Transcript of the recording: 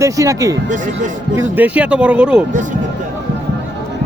দেশি নাকি? কিন্তু দেশি এত বড় গরু?